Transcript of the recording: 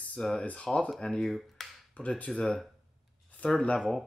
It's hot, and you put it to the third level.